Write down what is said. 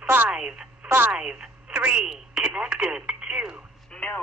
5 5 3 connected to no.